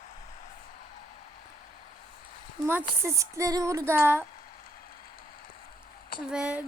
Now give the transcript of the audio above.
Maç istatistikleri burada. Ve